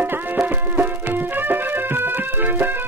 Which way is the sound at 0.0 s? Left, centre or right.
Right.